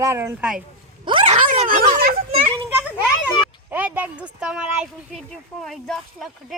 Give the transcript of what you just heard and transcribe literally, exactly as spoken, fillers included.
আর one five. এই দেখ দোস্ত, আমার iPhone fifty four দশ লক্ষ টাকা।